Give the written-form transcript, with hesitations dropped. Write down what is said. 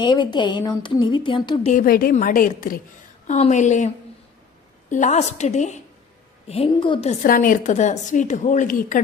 ನೈವೇದ್ಯ ಏನು ಅಂತ ನೈವೇದ್ಯ ಅಂತೂ day by day ಮಾಡೇ ಇರ್ತೀರಿ. ಆಮೇಲೆ ಲಾಸ್ಟ್ ಡೇ ಹೆಂಗೂ ದಸರಾನೇ ಇರ್ತದೆ, ಸ್ವೀಟ್ ಹೋಳ್ಗೆ.